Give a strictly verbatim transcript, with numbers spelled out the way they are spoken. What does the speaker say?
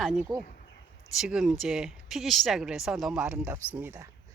아니고 지금 이제 피기 시작을 해서 너무 아름답습니다.